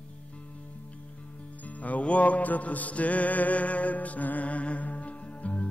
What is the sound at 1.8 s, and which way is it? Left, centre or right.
Music, left.